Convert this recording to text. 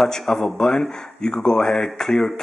Touch of a button, you could go ahead, clear.